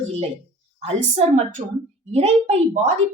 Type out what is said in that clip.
இல்லை. அல்சர் மற்றும் இரைப்பை பாதிப்பு.